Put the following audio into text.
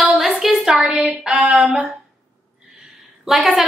So let's get started. Like I said,